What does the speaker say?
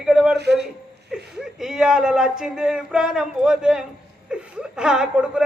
ఇక్కడ పడుతుంది. ఇవాళ లచ్చిందేవి ప్రాణం పోతే ఆ కొడుకుల.